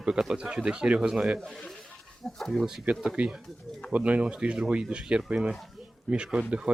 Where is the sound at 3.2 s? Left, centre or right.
Right.